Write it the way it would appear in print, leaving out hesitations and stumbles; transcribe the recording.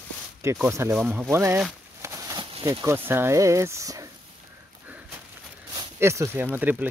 ¿Qué cosa le vamos a poner? ¿Qué cosa es? Esto se llama triple.